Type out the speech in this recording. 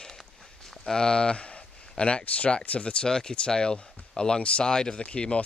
An extract of the turkey tail alongside of the.